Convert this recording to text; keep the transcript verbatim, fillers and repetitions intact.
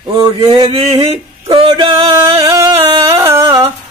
ওরে কোডা।